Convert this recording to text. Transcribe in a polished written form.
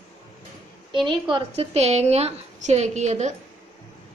ഇനി കുറച്ച് തേങ്ങ ചിരകിയത്.